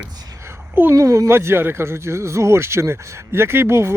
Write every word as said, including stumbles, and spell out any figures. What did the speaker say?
О, ну, мадяри кажуть, з Угорщини, який був.